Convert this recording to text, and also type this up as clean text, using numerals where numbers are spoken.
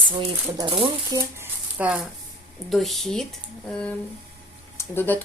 Свої подарунки та дохід. Додатково.